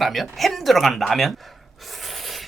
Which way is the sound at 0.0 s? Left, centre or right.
Centre.